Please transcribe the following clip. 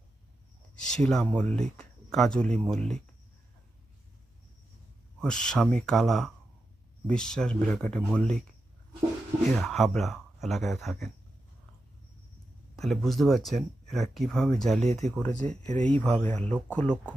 শিলা মল্লিক, কাজলি মল্লিক ও স্বামী কালা বিশ্বাস ব্র্যাকেটে মল্লিক, এরা হাবড়া এলাকায় থাকেন। তাহলে বুঝতে পারছেন এরা কিভাবে জালিয়াতি করেছে। এরা এইভাবে আর লক্ষ লক্ষ।